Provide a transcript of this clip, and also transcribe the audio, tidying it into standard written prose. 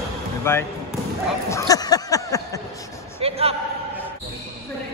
Bye. 8 up.